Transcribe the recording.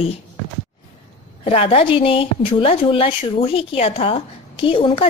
राधा जी ने झूला झूलना शुरू ही किया था कि उनका।